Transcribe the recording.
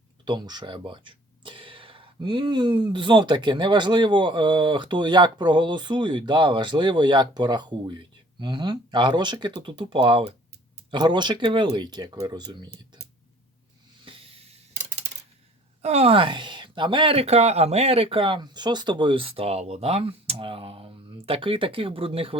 В тому, що я бачу. Знов таки, неважливо, хто як проголосують, да, важливо, як порахують. Угу. А грошики то тут упали. Грошики великі, як ви розумієте. Ай, Америка, Америка, що з тобою стало, да? Таких брудних.